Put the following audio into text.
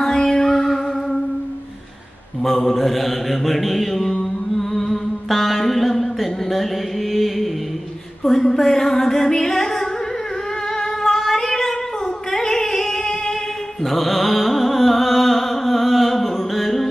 മൗനരാഗമണിയും താരിളം തെന്നലേ, പൊൻപരാഗമിളകും വാരിളം പൂക്കളെ, നാമുണരും.